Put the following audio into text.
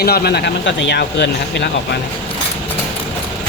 น็อตมันนะครับ มันก็จะยาวเกินนะครับ เวลาออกมานะ